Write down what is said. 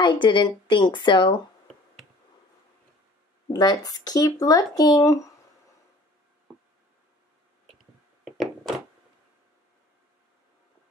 I didn't think so. Let's keep looking.